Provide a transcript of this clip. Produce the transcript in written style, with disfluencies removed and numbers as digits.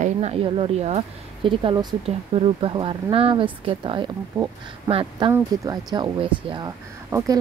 Enak ya, Lur, ya. Jadi kalau sudah berubah warna, wes ketoke empuk, matang gitu aja wes ya. Oke.